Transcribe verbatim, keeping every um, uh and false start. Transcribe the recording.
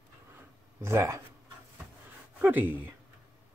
There. Goody.